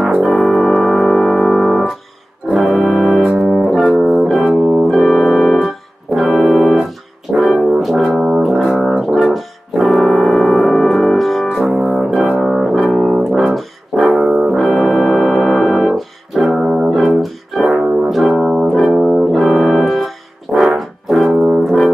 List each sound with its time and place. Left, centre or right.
0.2 s music: centre
4.5 s music: right
4.8 s organ: centre
6.1 s music: centre
7.5 s brass instrument: centre
9.1 s music: centre
11.7 s brass instrument: centre
14.3 s music: centre
14.6 s music: centre
16.9 s music: centre
18.3 s music: centre
20.5 s brass instrument: centre